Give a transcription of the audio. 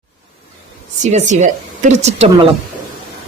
Shiva Shiva. Thiruchitrambalam.